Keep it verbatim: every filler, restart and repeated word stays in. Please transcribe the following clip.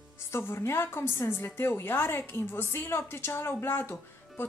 S tovornjakom sem zletel v jarek in vozilo obtičalo v blatu.